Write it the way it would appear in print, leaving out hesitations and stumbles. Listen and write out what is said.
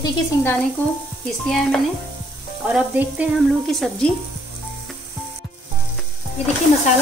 देखिए सिंगदाने को पीस लिया है मैंने और अब देखते हैं हम लोग की सब्जी। ये देखिए मसाला।